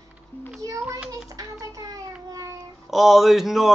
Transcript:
You and this other guy are left. Oh, there's no.